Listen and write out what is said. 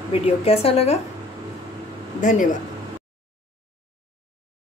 Video कैसा लगा। धन्यवाद।